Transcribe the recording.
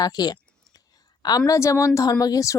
রাখে। আমরা যেমন ধর্মকে।